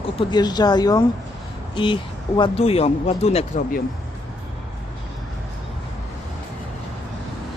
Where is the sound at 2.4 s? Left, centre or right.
Left.